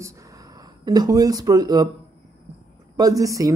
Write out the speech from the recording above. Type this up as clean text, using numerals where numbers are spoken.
In the wheels, but the same.